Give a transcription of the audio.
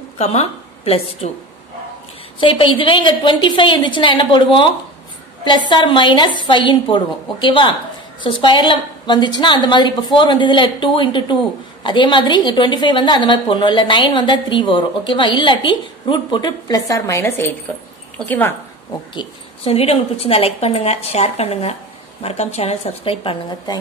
comma plus 2. So இப்போ இதுவே இங்க 25 இருந்துச்சுன்னா என்ன போடுவோம்? Plus R minus 5 போடுவோம். ஓகேவா? ஸோ ஸ்கொயர்ல வந்துச்சுன்னா அந்த மாதிரி இப்போ 4 வந்து இதுல 2 இன்டூ 2, அதே மாதிரி இங்க 25 வந்து அந்த மாதிரி போடணும். இல்ல 9 வந்தா 3 வரும். ஓகேவா? இல்லாட்டி ரூட் போட்டு plus R minus எழுதிக்கணும். ஓகேவா? ஓகே. ஸோ இந்த வீடியோ உங்களுக்கு பிடிச்சிருந்தா லைக் பண்ணுங்க, ஷேர் பண்ணுங்க, மறக்காம சேனல் சப்ஸ்கிரைப் பண்ணுங்க. Thank.